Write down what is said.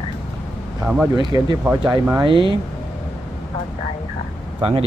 ถามว่าอยู่ในเกณฑ์ที่พอใจไหม พอใจค่ะ ฟังให้